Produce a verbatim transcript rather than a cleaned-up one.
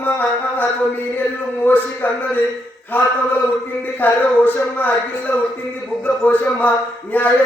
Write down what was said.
తొమ్మిది నెలలు మోసి కన్నది. కాటంలో పుట్టింది కర్ర పోషమ్మ, అగ్గిల్లో పుట్టింది బుగ్గ పోషమ్మ. న్యాయ.